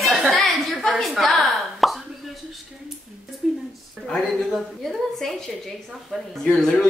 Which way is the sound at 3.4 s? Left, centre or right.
Centre.